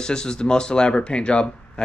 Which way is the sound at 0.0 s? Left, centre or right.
Centre.